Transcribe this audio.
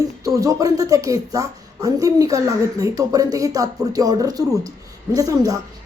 तो जोपर्यंत त्या केसचा अंतिम निकाल लागत नाही, तोपर्यंत ही तात्पुरती ऑर्डर सुरू होती. म्हणजे समजा.